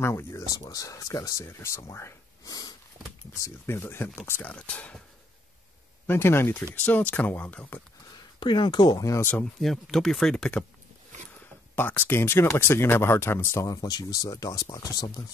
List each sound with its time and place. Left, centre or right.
0.0 s speech: left
4.5 s speech: centre
6.0 s speech: left
8.4 s speech: left
9.4 s speech: centre
11.7 s speech: left
13.7 s speech: left